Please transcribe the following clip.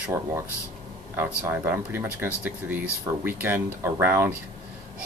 Short walks outside, but I'm pretty much going to stick to these for weekend around.